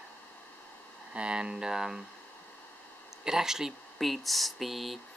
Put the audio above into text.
And it actually beats the